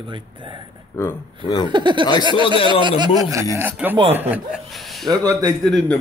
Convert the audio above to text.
Like that. Oh, well, I saw that on the movies. Come on. That's what they did in the